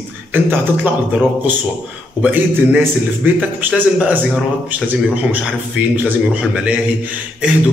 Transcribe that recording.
انت هتطلع للضرورة القصوى، وبقية الناس اللي في بيتك مش لازم بقى زيارات، مش لازم يروحوا مش عارف فين، مش لازم يروحوا الملاهي. اهدوا.